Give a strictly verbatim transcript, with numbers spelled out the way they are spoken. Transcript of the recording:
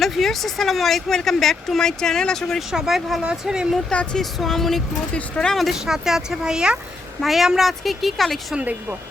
Hello viewers, আসসালামু আলাইকুম, welcome back to my channel. আশা করি সবাই ভালো আছেন। এই মুহূর্তে আছি সোয়ামনি ক্লথ স্টোরে। আমাদের সাথে আছে ভাইয়া। ভাইয়া, আমরা আজকে কি কালেকশন দেখব?